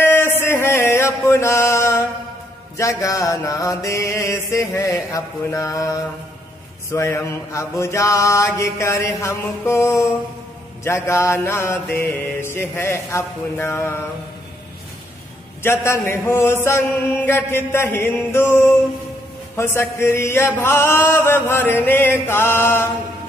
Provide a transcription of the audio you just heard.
देश है अपना, जगाना देश है अपना। स्वयं अब जाग कर हमको जगाना देश है अपना। जतन हो संगठित हिंदू, हो सक्रिय भाव भरने का।